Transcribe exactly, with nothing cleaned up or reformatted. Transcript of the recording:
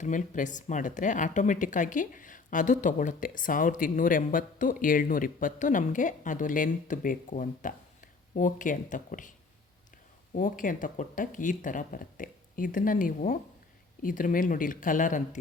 ಅದ್ರ ಮೇಲೆ ಪ್ರೆಸ್ ಮಾಡಿದ್ರೆ ಆಟೋಮೆಟಿಕ್ಕಾಗಿ ಅದು ತೊಗೊಳುತ್ತೆ. ಸಾವಿರದ ಇನ್ನೂರ ಎಂಬತ್ತು ಏಳ್ನೂರ ಇಪ್ಪತ್ತು ನಮಗೆ ಅದು ಲೆಂತ್ ಬೇಕು ಅಂತ. ಓಕೆ ಅಂತ ಕೊಡಿ. ಓಕೆ ಅಂತ ಕೊಟ್ಟಾಗ ಈ ಥರ ಬರುತ್ತೆ. ಇದನ್ನು ನೀವು ಇದ್ರ ಮೇಲೆ ನೋಡಿ, ಇಲ್ಲಿ ಕಲರ್ ಅಂತಿದೆ.